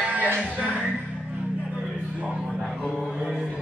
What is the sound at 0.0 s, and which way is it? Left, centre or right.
Music, right.